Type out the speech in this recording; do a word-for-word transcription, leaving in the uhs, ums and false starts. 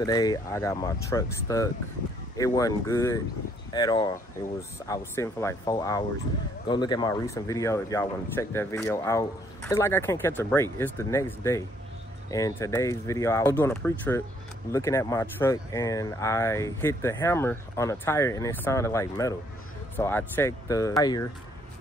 Today I got my truck stuck. It wasn't good at all. It was, I was sitting for like four hours. Go look at my recent video if y'all want to check that video out. It's like I can't catch a break. It's the next day. And today's video, I was doing a pre-trip looking at my truck, and I hit the hammer on a tire and it sounded like metal. So I checked the tire.